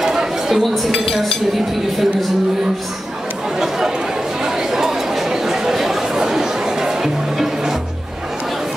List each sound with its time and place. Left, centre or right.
0.0 s a sound: centre
0.7 s speech: centre
3.5 s chatter: centre